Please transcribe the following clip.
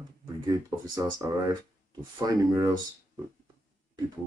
Brigade officers arrived to find numerous people.